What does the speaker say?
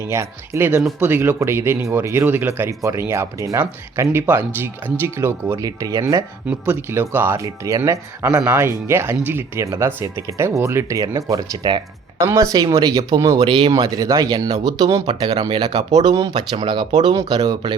இல்லை இதை 30 கிலோ கூட இதே நீங்கள் ஒரு 20 கிலோ கறி போடுறீங்க அப்படின்னா கண்டிப்பாக 5 கிலோவுக்கு 1 லிட்டர் எண்ணெய், 30 கிலோவுக்கு 6 லிட்டர் எண்ணெய். ஆனால் நான் இங்கே 5 லிட்டர் எண்ணெய் தான் சேர்த்துக்கிட்டேன், 1 லிட்டர் எண்ணெய் குறைச்சிட்டேன். நம்ம செய்முறை எப்பவுமே ஒரே மாதிரி தான். எண்ணெய் ஊற்றுவோம், பட்டை கிராம்பு ஏலக்காய் போடுவோம், பச்சை மிளகாய் போடுவோம், கருவேப்பிலை.